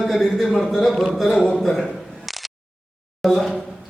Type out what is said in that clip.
ನಿಗದಿ ಮಾಡ್ತಾರೆ, ಬರ್ತಾರೆ, ಹೋಗ್ತಾರೆ. ಅಲ್ಲ.